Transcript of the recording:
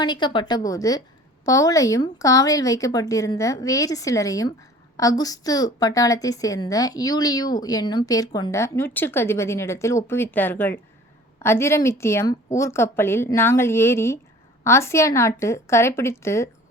தீர்மானிக்கப்பட்டபோது பவுலையும் காவலில் வைக்கப்பட்டிருந்த வேறு சிலரையும் அகுஸ்து பட்டாளத்தைச் சேர்ந்த யூலியு என்னும் பேர்கொண்ட நூற்றுக்கு அதிபதியினிடத்தில் ஒப்புவித்தார்கள். அதிரமித்தியம் ஊர்க் கப்பலில் நாங்கள் ஏறி ஆசியா நாட்டுக் கரைபிடித்து.